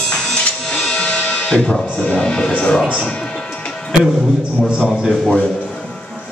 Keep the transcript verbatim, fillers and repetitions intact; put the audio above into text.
Big props to them because they're awesome. Anyway, we got some more songs here for you.